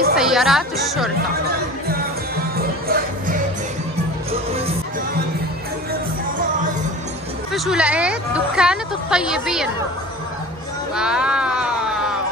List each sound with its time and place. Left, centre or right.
0.1 s speech: centre
2.5 s music: right
7.5 s speech: centre
11.0 s a sound: centre